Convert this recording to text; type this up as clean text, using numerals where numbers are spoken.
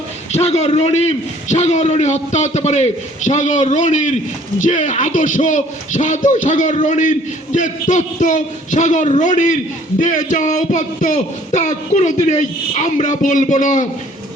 সাগর রনি হত্যা হতে পারে। সাগর রনির যে আদর্শ, সাগর রনির যে তত্ত্ব, সাগর রনির দিয়ে যাওয়া উপাত্ত, তা কোনোদিনই আমরা বলবো না।